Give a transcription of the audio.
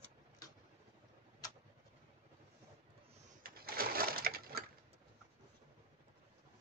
(no speech)